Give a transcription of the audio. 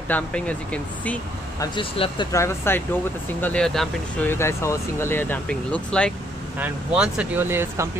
Damping, as you can see, I've just left the driver's side door with a single layer damping to show you guys how a single layer damping looks like. And once a dual layer is completed,